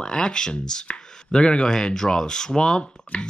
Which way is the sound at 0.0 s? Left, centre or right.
Left.